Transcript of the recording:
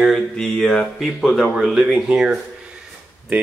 The people that were living here, they